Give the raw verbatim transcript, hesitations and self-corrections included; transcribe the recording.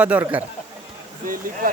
দরকার।